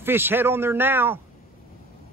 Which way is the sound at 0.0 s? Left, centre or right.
Centre.